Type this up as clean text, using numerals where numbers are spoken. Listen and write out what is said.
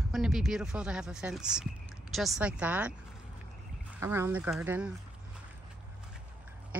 Wouldn't it be beautiful to have a fence just like that around the garden?